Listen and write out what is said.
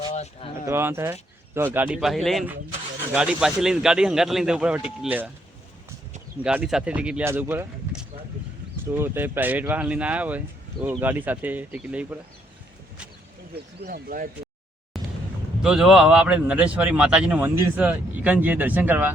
અટવાવાનું થાય. તો ગાડી પાછી લઈને, ગાડી હંગાત લઈને જવું પડે ટિકિટ લેવા. ગાડી સાથે ટિકિટ લેવા જવું પડે. તો તે પ્રાઇવેટ વાહન લઈને આવ્યા હોય તો ગાડી સાથે ટિકિટ લેવી પડે. તો જો, હવે આપણે નડેશ્વરી માતાજીનું મંદિર છે, ઈકન જઈએ દર્શન કરવા.